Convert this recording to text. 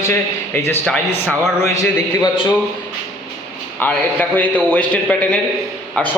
এই যে stylish shower রয়েছে, দেখতে পাচ্ছ। আর দেখো, এই তো ওয়েস্টার্ন প্যাটার্নের আর।